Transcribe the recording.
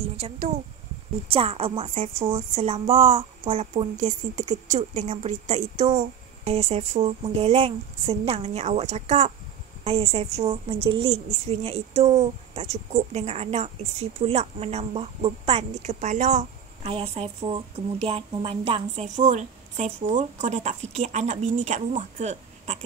Macam tu? Ujar emak Saiful selamba walaupun dia sendiri terkejut dengan berita itu. Ayah Saiful menggeleng. Senangnya awak cakap. Ayah Saiful menjeling isterinya itu. Tak cukup dengan anak, isteri pula menambah beban di kepala. Ayah Saiful kemudian memandang Saiful. Saiful, kau dah tak fikir anak bini kat rumah ke? Tak.